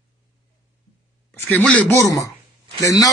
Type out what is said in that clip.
Parce que mu le boroma les.